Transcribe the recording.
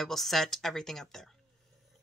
I will set everything up there.